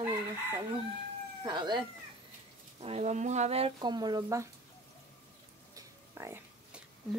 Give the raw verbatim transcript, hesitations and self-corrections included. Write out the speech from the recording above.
A ver, ahí vamos a ver cómo los va. Vaya.